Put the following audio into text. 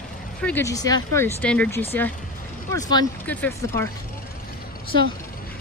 Pretty good GCI, probably a standard GCI. It was fun, good fit for the park. So.